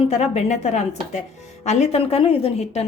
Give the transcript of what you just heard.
ಒಂಥರ ಬೆಣ್ಣೆ ಥರ ಅನಿಸುತ್ತೆ. ಅಲ್ಲಿ ತನಕನೂ ಇದನ್ನು ಹಿಟ್ಟನ್ನು.